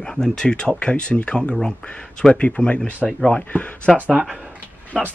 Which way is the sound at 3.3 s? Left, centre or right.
Left.